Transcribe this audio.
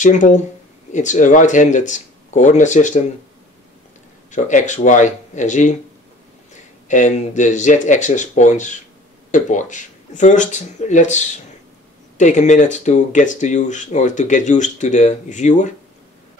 Simple, it's a right-handed coordinate system, so X, Y and Z, and the Z-axis points upwards. First, let's take a minute to get used to the viewer.